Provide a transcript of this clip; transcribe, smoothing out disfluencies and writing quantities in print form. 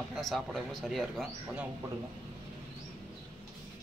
அப்போ தான் சாப்பாடு ரொம்ப சரியாக இருக்கும். கொஞ்சம் உப்பு போட்டுக்கலாம்.